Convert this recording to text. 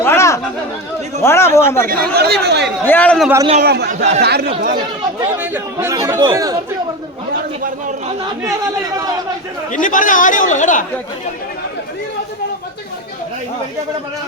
വാടാ പോകാൻ പറഞ്ഞു. ഇയാളെന്ന് പറഞ്ഞ സാറിന് ഇനി പറഞ്ഞ ആരേ ഉള്ളൂ കേട്ടാ.